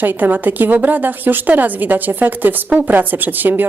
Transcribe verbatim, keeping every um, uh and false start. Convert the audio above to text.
Tematyki w obradach już teraz widać efekty współpracy przedsiębiorców.